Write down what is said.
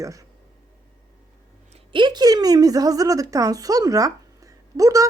İlk ilmeğimizi hazırladıktan sonra burada